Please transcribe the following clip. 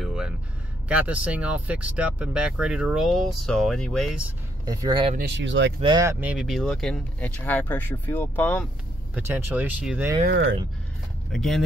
And got this thing all fixed up and back ready to roll. So anyways, if you're having issues like that, maybe be looking at your high pressure fuel pump, potential issue there. And again,